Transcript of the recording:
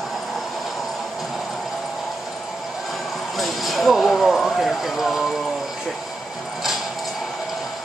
Wait, whoa, whoa, whoa, okay, whoa, whoa, whoa, shit.